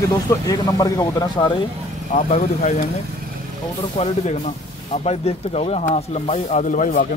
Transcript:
दोस्तों एक नंबर के कबूतर हैं सारे, आप भाई को दिखाए जाएंगे। कबूतर क्वालिटी देखना, आप भाई देखते कहोगे हाँ असलम भाई आदिल भाई वाकई।